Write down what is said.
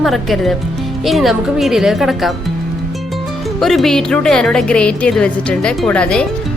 മറക്കരുത്. ഇനി നമുക്ക് വീഡിയോയിലേക്ക് കടക്കാം. ഒരു ബീറ്റ്റൂട്ട് ഞാനിവിടെ ഗ്രേറ്റ് ചെയ്ത് വെച്ചിട്ടുണ്ട്. കൂടാതെ